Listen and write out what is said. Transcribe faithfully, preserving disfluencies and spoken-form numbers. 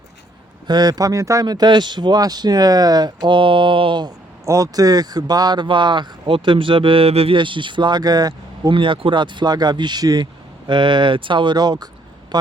E, Pamiętajmy też właśnie o, o tych barwach, o tym, żeby wywiesić flagę. U mnie akurat flaga wisi e, cały rok.